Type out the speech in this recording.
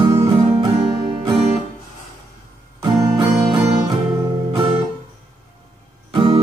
(no speech)